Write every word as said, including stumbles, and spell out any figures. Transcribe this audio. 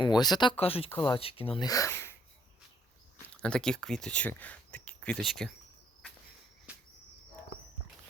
Ось, а так кажуть калачики на них. На таких квіточок. Такі квіточки.